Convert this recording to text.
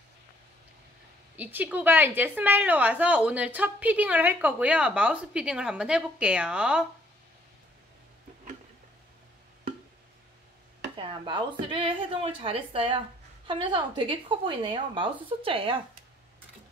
이 친구가 이제 스마일러 와서 오늘 첫 feeding을 할 거고요. Mouth feeding을 한번 해볼게요. 자, mouth를 해동을 잘했어요. 화면상 되게 커 보이네요. Mouth 소자예요.